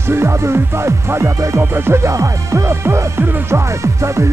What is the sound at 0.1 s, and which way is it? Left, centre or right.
Music, right.